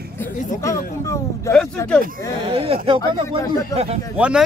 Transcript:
Okanga kumbe ACK. Wana.